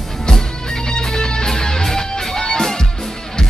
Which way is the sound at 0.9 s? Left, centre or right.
Left.